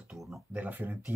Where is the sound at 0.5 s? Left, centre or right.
Right.